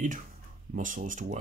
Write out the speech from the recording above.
Muscles to work.